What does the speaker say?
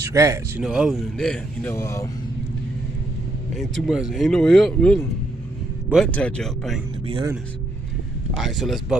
Scratch, you know, other than that, you know, ain't too much, ain't no help really, but touch up paint, to be honest. All right, so let's bubble.